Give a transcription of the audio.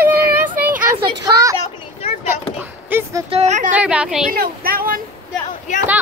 Interesting as the top balcony, third balcony. This is the third balcony. Wait, no, that one. Yeah. That